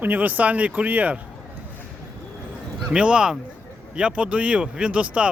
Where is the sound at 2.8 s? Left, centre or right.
Centre.